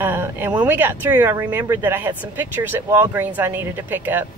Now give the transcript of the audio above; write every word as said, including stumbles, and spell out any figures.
Uh, and when we got through, I remembered that I had some pictures at Walgreens I needed to pick up.